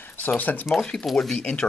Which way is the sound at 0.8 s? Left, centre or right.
Centre.